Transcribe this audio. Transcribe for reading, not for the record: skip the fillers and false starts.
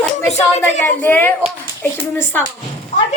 Metehan da geldi. Oh, ekibimiz tamam.